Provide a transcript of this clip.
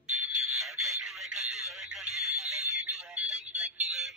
Okay, 2 Echo 0 Echo Uniform India 2RP, thank you very